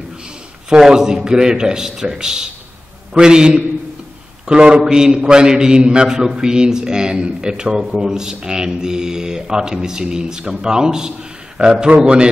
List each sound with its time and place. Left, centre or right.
0.7 s a man's voice: centre